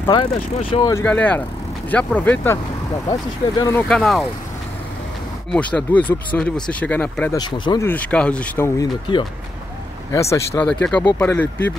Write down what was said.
Praia das Conchas hoje, galera. Já aproveita, já vai se inscrevendo no canal. Vou mostrar duas opções de você chegar na Praia das Conchas. Onde os carros estão indo aqui, ó. Essa estrada aqui acabou o paralelepípedo.